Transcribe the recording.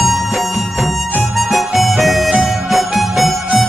(no speech)